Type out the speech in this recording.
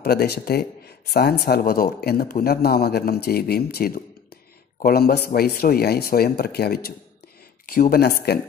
പ്രദേശത്തെ San Salvador എന്ന് പുനർനാമകരണം ചെയ്യുകയും ചെയ്തു. കൊളംബസ് വൈസ്രോയിയായി സ്വയം പ്രഖ്യാപിച്ചു. ക്യൂബനസ്കൻ.